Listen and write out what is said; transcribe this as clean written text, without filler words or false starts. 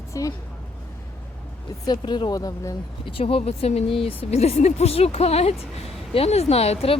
І це природа, блін. І чого би це мені її собі десь не пошукати? Я не знаю, треба.